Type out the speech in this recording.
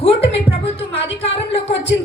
కూటమి ప్రభుత్వం అధికారంలోకి వచ్చిన.